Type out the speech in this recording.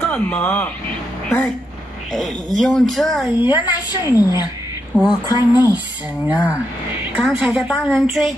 干嘛？永泽，原来是你啊！我快累死了，刚才在帮人追。